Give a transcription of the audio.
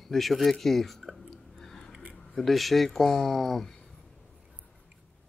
Deixa eu ver aqui. Eu deixei com.